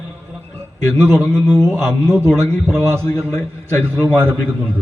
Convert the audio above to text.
എന്ന് തുടങ്ങുന്നുവോ അന്ന് തുടങ്ങി പ്രവാസികളുടെ ചരിത്രവും ആരംഭിക്കുന്നുണ്ട്.